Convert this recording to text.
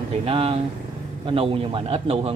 Thì nó có nu nhưng mà nó ít nu hơn.